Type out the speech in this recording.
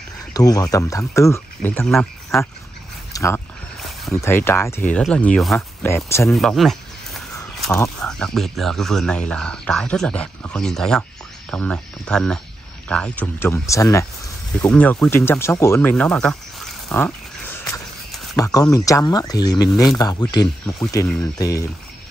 Thu vào tầm tháng 4 đến tháng 5 ha. Đó, mình thấy trái thì rất là nhiều ha, đẹp xanh bóng này. Đó, đặc biệt là cái vườn này là trái rất là đẹp, bà con nhìn thấy không? Trong này, trong thân này, trái chùm chùm xanh này. Thì cũng nhờ quy trình chăm sóc của mình đó bà con. Đó. Bà con mình chăm á, thì mình nên vào quy trình, một quy trình thì.